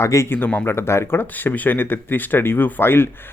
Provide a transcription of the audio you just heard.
আগেই কিন্তু মামলাটা দায়ের করা। তো সে বিষয় নিয়ে 33টা রিভিউ ফাইল।